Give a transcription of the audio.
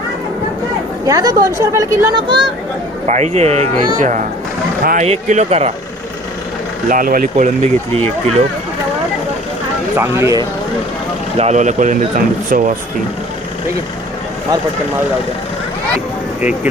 घ्या तर 200 रुपयाला किलो नको. पाहिजे घ्यायची. हा हा, 1 किलो करा. लालवाली कोळंबी घेतली 1 किलो, चांगली आहे. लालवाल्या कोळंबी चांगली चव असती. ठीक आहे, मार पटकन, मार, जाऊ द्या. 1 किलो.